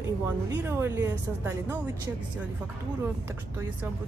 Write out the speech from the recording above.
Его аннулировали, создали новый чек, сделали фактуру. Так что, если вам будет